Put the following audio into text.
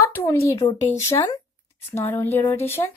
Not only rotation, it's not only rotation.